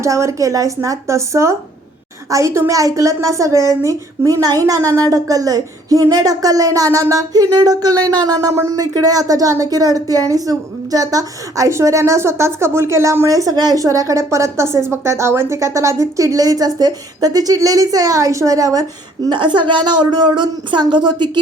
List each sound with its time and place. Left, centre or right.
0.0 s a woman's voice: right
19.3 s a woman's voice: right